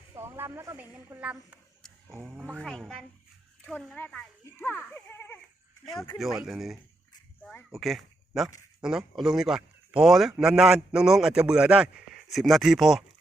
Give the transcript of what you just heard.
สองลำแล้วก็แบ่งกันคนลำ อ๋อ เอามาแข่งกัน ชนกันได้ตายเลยแล้ว สุด ขึ้นไป ยอดเลยนี่ โอเคนะน้องๆเอาลงดีกว่า พอแล้วนานๆ น้องๆอาจจะเบื่อได้10 นาทีพอ